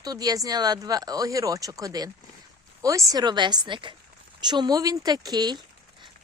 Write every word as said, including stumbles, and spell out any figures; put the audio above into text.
Тут я зняла два огірочок один. Ось ровесник. Чому він такий?